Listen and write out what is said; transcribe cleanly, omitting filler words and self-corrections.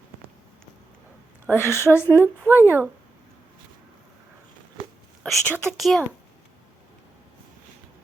А я щось не поняв. А що таке?